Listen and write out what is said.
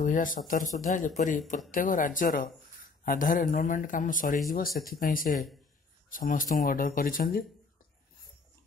2017 ସୁଦ୍ଧା ଯେପରି ପ୍ରତ୍ୟେକ ରାଜ୍ୟର ଆଧାର ଏନରୋଲମେଣ୍ଟ କାମ ସରିଯିବ, ସେଥିପାଇଁ ସେ ସମସ୍ତଙ୍କୁ ଅର୍ଡ଼ର କରିଛନ୍ତି।